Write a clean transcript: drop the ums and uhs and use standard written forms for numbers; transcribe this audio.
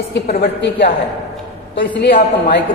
इसकी प्रवृत्ति क्या है। तो इसलिए आपको माइक्रो।